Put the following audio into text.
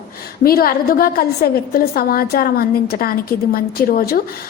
మీరు అరుదుగా కలిసే వ్యక్తుల సమాచారం అందించడానికి ఇది మంచి రోజు.